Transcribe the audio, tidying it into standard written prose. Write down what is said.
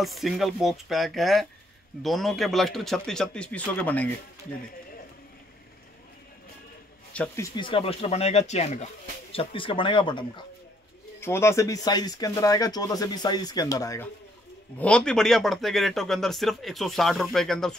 Single box pack है, दोनों के ब्लस्टर 36-36 पीसों के बनेंगे। ये देखिए 36 पीस का ब्लस्टर बनेगा चैन का, 36 का बनेगा बटन का। 14 से 20 साइज इसके अंदर आएगा, 14 से 20 साइज इसके अंदर आएगा। बहुत ही बढ़िया पड़ते के रेटों के अंदर सिर्फ 160 रुपए के अंदर।